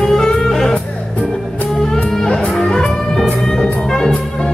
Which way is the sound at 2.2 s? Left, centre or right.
Centre.